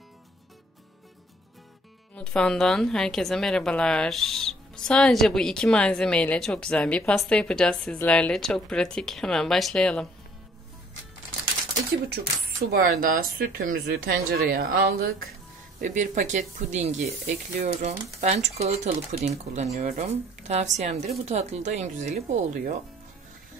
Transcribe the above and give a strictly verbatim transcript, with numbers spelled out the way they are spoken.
Mutfağından herkese merhabalar. Sadece bu iki malzemeyle çok güzel bir pasta yapacağız sizlerle. Çok pratik. Hemen başlayalım. İki buçuk su bardağı sütümüzü tencereye aldık ve bir paket pudingi ekliyorum. Ben çikolatalı puding kullanıyorum. Tavsiyemdir. Bu tatlıda en güzeli bu oluyor.